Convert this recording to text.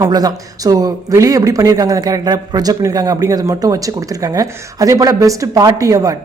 அவ்வளோதான். ஸோ வெளியே எப்படி பண்ணியிருக்காங்க, அந்த கேரக்டரை ப்ரொஜெக்ட் பண்ணியிருக்காங்க அப்படிங்கிறத மட்டும் வச்சு கொடுத்துருக்காங்க. அதே போல் best party award.